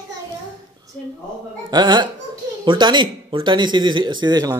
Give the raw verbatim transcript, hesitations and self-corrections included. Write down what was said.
हाँ हाँ, उल्टा नहीं, उल्टा नहीं, सीधी सीधे छलांग।